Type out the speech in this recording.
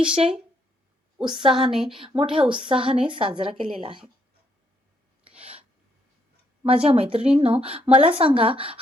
अतिशय उत्साहाने, मोठ्या उत्साहाने साजरा केलेला आहे. माझ्या मैत्रिणींनो, मला सांगा.